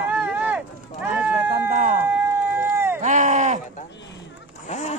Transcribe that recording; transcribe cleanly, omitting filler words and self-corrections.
Wetan ta.